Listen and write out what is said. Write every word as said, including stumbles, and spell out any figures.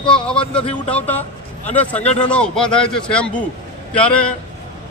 અવાજ નથી ઉઠાવતા અને સંગઠનો ઊભા થાય છે સ્વયંભૂ, ત્યારે.